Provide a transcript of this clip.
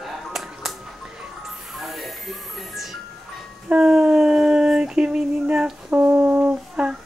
Ai, que menina fofa.